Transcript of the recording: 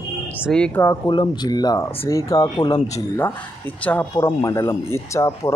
శ్రీకాకుళం జిల్లా ఇచ్చాపురం మండలం.